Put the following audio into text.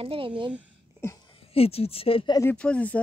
Un peu la mienne. Et toute seule, elle est posée ça.